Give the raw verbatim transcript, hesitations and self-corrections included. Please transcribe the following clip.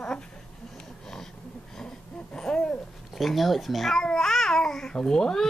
Say no, it's Matt. What?